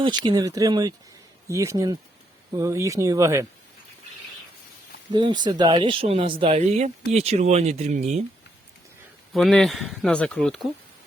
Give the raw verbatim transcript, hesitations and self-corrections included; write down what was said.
Гілочки не витримують їхні, їхньої ваги. Дивимося далі, що у нас далі є. Є червоні дрібні. Вони на закрутку.